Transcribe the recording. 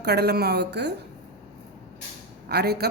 கடலை மாவுக்கு அரை கப்.